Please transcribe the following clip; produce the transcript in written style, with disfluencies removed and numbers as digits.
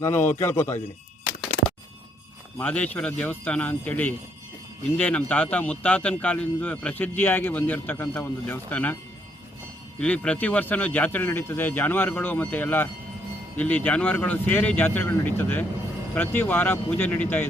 ನಾನು ಕೇಳ್ಕೊತಾ ಇದ್ದೀನಿ. ಮಹದೇಶ್ವರ ದೇವಸ್ಥಾನ ಅಂತೇಳಿ ಹಿಂದೆ ನಮ್ಮ ತಾತ ಮುತ್ತಾತನ ಕಾಲದಿಂದ ಪ್ರಸಿದ್ಧಿಯಾಗಿ ಬಂದಿರತಕ್ಕಂಥ ಒಂದು ದೇವಸ್ಥಾನ. ಇಲ್ಲಿ ಪ್ರತಿ ವರ್ಷವೂ ಜಾತ್ರೆ ನಡೀತದೆ. ಜಾನುವಾರುಗಳು ಮತ್ತು ಎಲ್ಲ ಇಲ್ಲಿ ಜಾನುವಾರುಗಳು ಸೇರಿ ಜಾತ್ರೆಗಳು ನಡೀತದೆ. ಪ್ರತಿ ವಾರ ಪೂಜೆ ನಡೀತಾ ಇದೆ.